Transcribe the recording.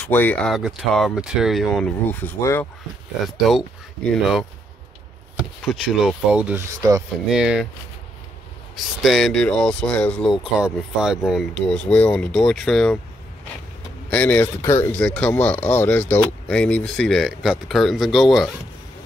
Suede Alcantara material on the roof as well. That's dope. You know, put your little folders and stuff in there. Standard also has a little carbon fiber on the door as well, on the door trim. And there's the curtains that come up. Oh, that's dope. I ain't even see that. Got the curtains and go up.